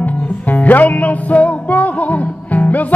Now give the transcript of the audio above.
Eu não sou burro, meus.